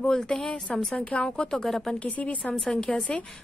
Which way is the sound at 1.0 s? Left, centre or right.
Left.